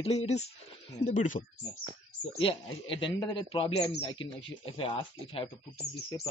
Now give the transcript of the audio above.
It is beautiful. Yeah. So yeah, at the end of the day, probably I can, if I ask, if I have to put it this way,